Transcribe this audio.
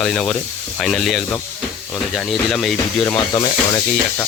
কালীনগরে finally একদম আমাদের জানিয়ে দিলাম এই ভিডিওর মাধ্যমে। অনেকেই একটা।